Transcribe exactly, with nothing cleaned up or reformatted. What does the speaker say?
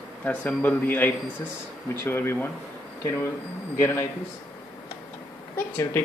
Assemble the eyepieces, whichever we want. Can you get an eyepiece? Which? Can you take